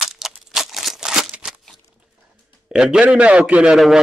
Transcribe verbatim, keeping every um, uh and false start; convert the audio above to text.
Evgeny Malkin at a one.